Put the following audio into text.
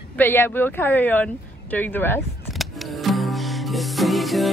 But yeah, we'll carry on doing the rest. If we could.